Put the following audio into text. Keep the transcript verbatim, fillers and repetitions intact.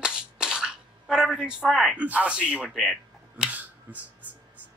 But everything's fine. I'll see you in bed.